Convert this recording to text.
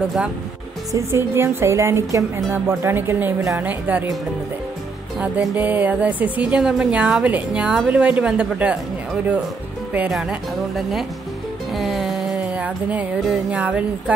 കൊടുക്കാം. സിസിജിയം സൈലാനിക്കം എന്ന ബൊട്ടാണിക്കൽ നെയിമിലാണ് ഇതറിയപ്പെടുന്നത്. അത് സിസിജിയം എന്ന് പറയുമ്പോൾ ഞാവലുമായിട്ട് ബന്ധപ്പെട്ട ഒരു പേരാണ്. അതുകൊണ്ട് തന്നെ അതിന് ഒരു ഞാവൽക്കായ.